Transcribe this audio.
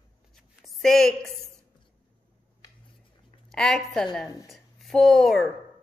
6. Excellent. 4.